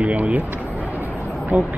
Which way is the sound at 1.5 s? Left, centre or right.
Centre.